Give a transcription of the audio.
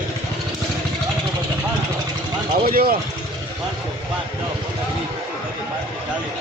550, 500. આવો જો. 500, 5, 10, 15, 20, 25, 30, 35, 40.